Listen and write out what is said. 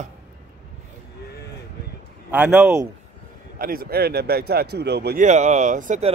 I know. I need some air in that back tire too, though. But yeah, set that